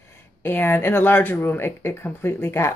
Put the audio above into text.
And in a larger room, it completely got